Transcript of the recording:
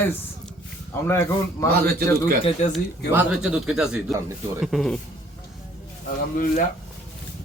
আমরা এখন মাছ বেচে দুধ খাইতেছি। মাছ বেচে দুধ খেতে আসি একটু পরে। আলহামদুলিল্লাহ।